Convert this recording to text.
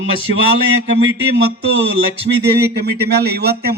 ನಮ್ಮ ಶಿವಾಲಯ ಕಮಿಟಿ ಮತ್ತು ಲಕ್ಷ್ಮೀ ದೇವಿ ಕಮಿಟಿ ಮೇಲೆ ಇವತ್ತೇ.